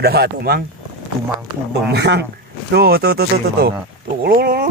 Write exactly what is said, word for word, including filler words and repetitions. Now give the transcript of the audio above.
Udah tuh, Mang. Tumang, tumang. Tumang. Tuh, tuh, tuh, tuh, tuh, tuh. Tuh, lu, lu, lu.